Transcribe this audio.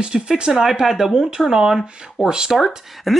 To fix an iPad that won't turn on or start. And